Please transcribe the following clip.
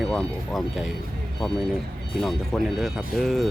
อ้อมอกอ้อมใจพ่อแม่พี่น้องทุกคนเด้อครับเด้อ